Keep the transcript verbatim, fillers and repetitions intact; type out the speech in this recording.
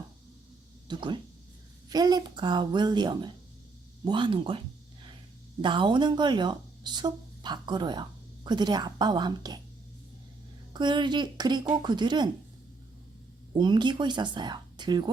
누굴? 필립과 윌리엄을. 뭐 하는 걸? 나오는 걸요. 숲 밖으로요. 그들의 아빠와 함께. 그리, 그리고 그들은 옮기고 있었어요. 들고.